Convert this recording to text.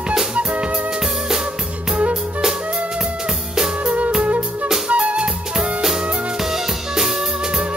(no speech)